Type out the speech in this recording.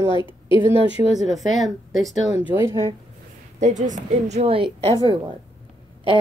Like, even though she wasn't a fan, they still enjoyed her. They just enjoy everyone.